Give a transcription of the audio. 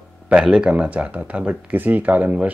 पहले करना चाहता था, बट किसी कारणवश।